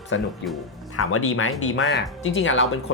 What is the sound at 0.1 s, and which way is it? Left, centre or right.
Speech, left.